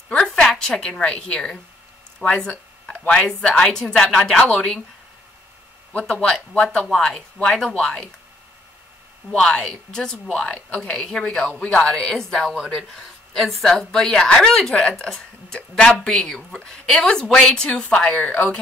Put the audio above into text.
We're fact checking right here. Why is the iTunes app not downloading? What the what? What the why? Why the why? Why? Just why? Okay, here we go. We got it. It's downloaded and stuff. But yeah, I really enjoyed it. That beat. It was way too fire, okay?